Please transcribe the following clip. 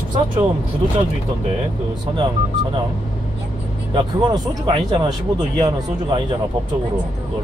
14.9도짜리도 있던데, 그 선양. 야, 그거는 소주가 아니잖아. 15도 이하는 소주가 아니잖아, 법적으로.